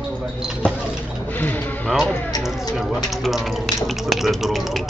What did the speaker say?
Well, let's see what's a bedroll.